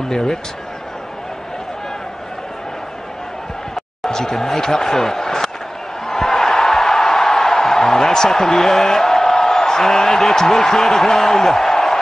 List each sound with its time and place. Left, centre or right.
0.1 s speech: centre
4.1 s speech: centre
6.0 s music: centre
10.3 s speech: centre